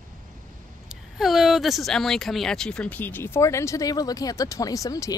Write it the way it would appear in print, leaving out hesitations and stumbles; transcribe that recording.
Hello, this is Emily coming at you from PG Ford, and today we're looking at the 2017